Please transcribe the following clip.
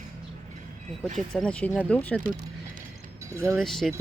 І хочеться наче й надовше тут залишити.